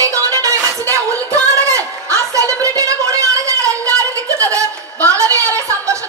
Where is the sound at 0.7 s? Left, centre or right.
Right.